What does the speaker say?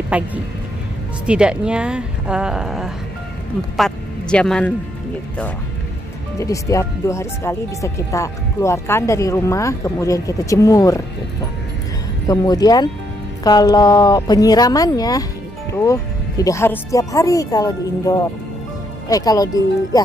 Pagi, setidaknya 4 jaman gitu. Jadi setiap 2 hari sekali bisa kita keluarkan dari rumah, kemudian kita jemur gitu. Kemudian kalau penyiramannya itu tidak harus setiap hari kalau di indoor.